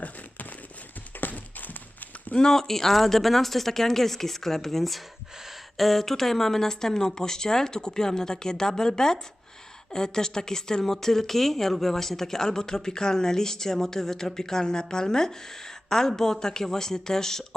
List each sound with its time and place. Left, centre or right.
1.2 s clip-clop: left
2.5 s speech: centre